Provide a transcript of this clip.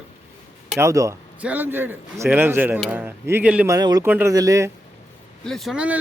ಯಾವುದು? ಸೇಲಂ ಸೈಡ್. ಸೇಲಂ ಸೈಡೇನಾ? ಈಗ ಎಲ್ಲಿ ಮನೆ ಉಳ್ಕೊಂಡಿರೋದೆಲ್ಲಿ? ಇಲ್ಲಿ ಸೊನ್ನಲಿ.